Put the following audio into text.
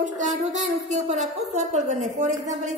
Start होता है उसके ऊपर आपको सर्कल करना है। For example.